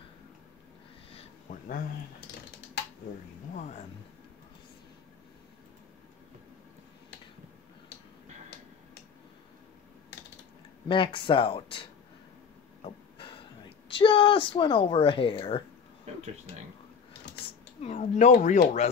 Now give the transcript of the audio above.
0.9, 31. Max out. Oh, I just went over a hair. Interesting. No real